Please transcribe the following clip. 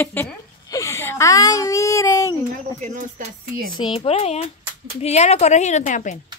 Ay, miren. En algo que no está haciendo. Sí, por allá. Si ya lo corregí, no tenga pena.